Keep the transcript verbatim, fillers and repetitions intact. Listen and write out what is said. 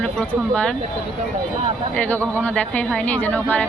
প্রথমবার, এরকম কখনো দেখাই হয়নি, এই জন্য ওকে।